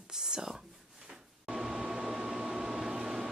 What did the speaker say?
So.